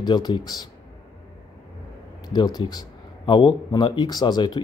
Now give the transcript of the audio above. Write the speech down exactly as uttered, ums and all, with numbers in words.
Дельта x. Дельта x. А ол мына x азайту.